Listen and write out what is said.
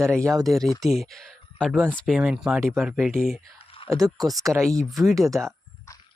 ಯಾವುದೇ ರೀತಿ advance payment ಮಾಡಿ ಬರಬೇಡಿ. ಅದಕ್ಕೋಸ್ಕರ ಈ ವಿಡಿಯೋದ.